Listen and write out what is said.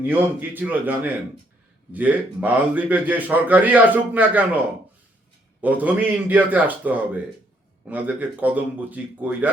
নিয়ম কি ছিল জানেন? যে মালদ্বীপে যে সরকারই আসুক না কেন প্রথমেই ইন্ডিয়াতে আসতে হবে, ওনাদেরকে কদমবুচি কইরা।